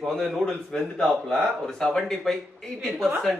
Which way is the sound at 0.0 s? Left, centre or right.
Centre.